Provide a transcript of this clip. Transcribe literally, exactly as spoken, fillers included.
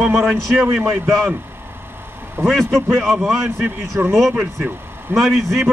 Помаранчевий майдан, виступи афганців і чорнобильців, навіть зібрані.